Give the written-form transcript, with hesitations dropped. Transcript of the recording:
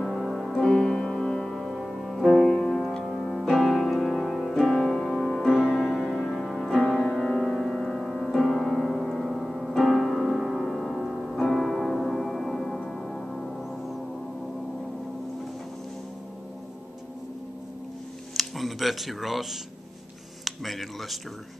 On the Betsy Ross, made in Leicester,